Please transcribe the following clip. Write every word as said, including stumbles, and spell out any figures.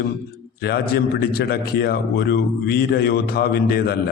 രാജ്യം പിടിച്ചടക്കിയ ഒരു വീരയോദ്ധാവിന്റേതല്ല.